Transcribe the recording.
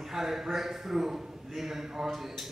Had a breakthrough, leaving all the